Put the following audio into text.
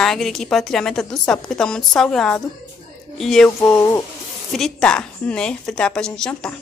Aqui pra tirar metade do sal, porque tá muito salgado. E eu vou fritar, né? Fritar pra gente jantar.